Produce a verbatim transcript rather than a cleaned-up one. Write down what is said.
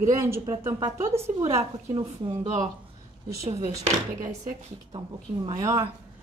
Grande pra tampar todo esse buraco aqui no fundo, ó. Deixa eu ver, acho que eu vou pegar esse aqui, que tá um pouquinho maior.